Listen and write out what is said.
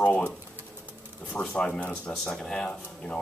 It the first 5 minutes of that second half. You know.